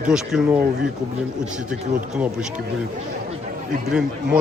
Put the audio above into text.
Дошкільного віку, блін, оці такі от кнопочки, блін. І, блін,